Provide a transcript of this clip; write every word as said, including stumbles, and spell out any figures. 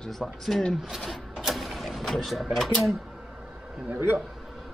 Just locks in, push that back in, and there we go.